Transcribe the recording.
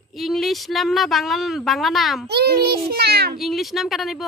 English নাম না বাংলা নাম? ইংলিশ নাম। ইংলিশ নাম কাটা নিব?